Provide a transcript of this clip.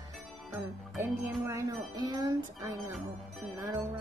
Indian rhino, and I know, not a